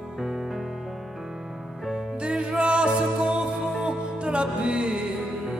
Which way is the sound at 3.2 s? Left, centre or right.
Right.